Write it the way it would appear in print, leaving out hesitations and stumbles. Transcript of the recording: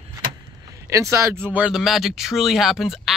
Inside is where the magic truly happens.